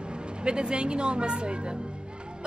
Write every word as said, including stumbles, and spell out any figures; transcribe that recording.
Ve de zengin olmasaydı.